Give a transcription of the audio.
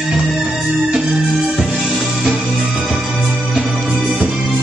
(no speech)